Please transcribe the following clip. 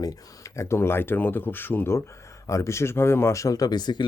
একদম লাইটের মধ্যে খুব সুন্দর। আর বিশেষভাবে মার্শালটা বেসিক্যালি।